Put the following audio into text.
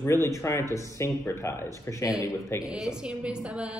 Really trying to syncretize Christianity with paganism. Él siempre estaba